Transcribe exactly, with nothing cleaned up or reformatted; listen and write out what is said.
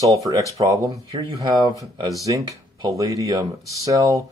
Solve for X problem. Here you have a zinc palladium cell.